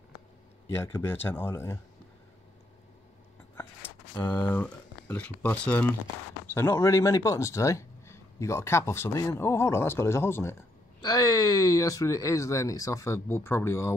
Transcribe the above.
Yeah, it could be a tent eyelet, yeah. A little button. So not really many buttons today. You got a cap off something, and oh, hold on, that's got loads of holes in it. Hey, that's what it is then. It's off a, well, probably a